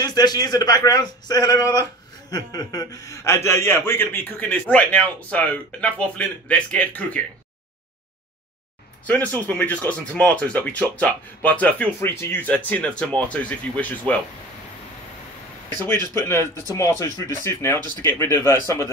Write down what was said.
There she is in the background. Say hello, mother. And yeah, we're going to be cooking this right now, so enough waffling, let's get cooking. So in the saucepan we just got some tomatoes that we chopped up, but feel free to use a tin of tomatoes if you wish as well. So we're just putting the tomatoes through the sieve now just to get rid of some of the